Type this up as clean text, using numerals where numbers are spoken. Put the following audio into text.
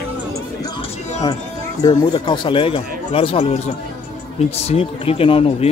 Olha, bermuda, calça leg, ó, vários valores, ó. 25, 39,90.